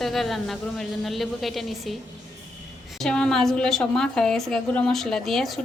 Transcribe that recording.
তরকারি রান্না করুমের জন্য লেবু কেটে নিছি। আমার মাছগুলো সব মাখা হয়ে গেছে গুঁড়ো মশলা দিয়ে।